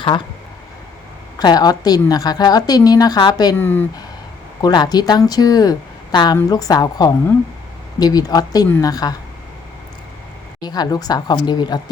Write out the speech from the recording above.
คะ แคลร์ออสตินนะคะ แคลร์ออสตินนี้นะคะเป็น กุหลาบที่ตั้งชื่อตามลูกสาวของ เดวิดออสตินนะคะ นี่ค่ะลูกสาวของเดวิดออสติน